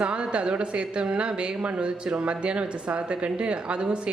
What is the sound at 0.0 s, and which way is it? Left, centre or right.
Speech, right.